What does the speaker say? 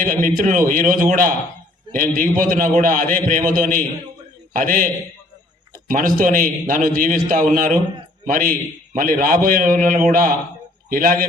మిత్రులు ఈరోజు కూడా నేను దిగిపోతున్నా కూడా అదే ప్రేమతోని అదే మనసుతోని నన్ను దీవిస్తూ ఉన్నారు. మరి మళ్ళీ రాబోయే రోజులలో కూడా ఇలాగే.